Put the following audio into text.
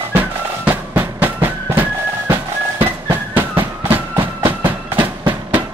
(no speech)